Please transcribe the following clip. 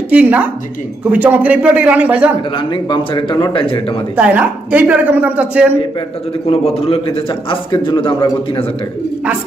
King না? জি, king. খুবই চমৎকার। এই পেয়ারটা রানিং ভাইজান? এটা রানিং, বাম সাইডেরটা নট, ডান সাইডেরটা মাদি। তাই না? এই পেয়ারটা কেমন দাম চাচ্ছেন? এই পেয়ারটা যদি কোনো ভদ্রলোক নিতে চায় আজকের জন্য দাম রাখবো 3000 টাকা। আজকে।